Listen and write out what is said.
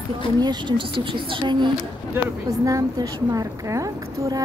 Tych pomieszczeń, czystej przestrzeni poznałam też markę, która